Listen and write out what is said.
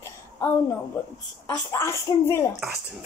Oh no, but Aston Villa. Aston.